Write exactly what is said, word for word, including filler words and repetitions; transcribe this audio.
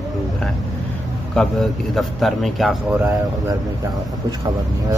डूब रहा है, कब दफ्तर में क्या हो रहा है और घर में क्या हो रहा है, कुछ खबर नहीं है।